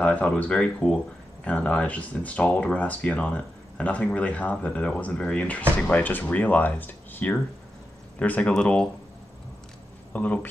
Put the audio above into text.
I thought it was very cool, and I just installed Raspbian on it, and nothing really happened, and it wasn't very interesting, but I just realized here, there's like a little